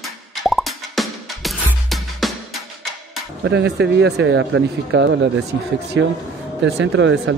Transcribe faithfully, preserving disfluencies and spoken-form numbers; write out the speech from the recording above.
Bueno, en este día se ha planificado la desinfección del centro de salud.